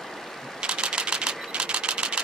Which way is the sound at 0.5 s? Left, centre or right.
Right.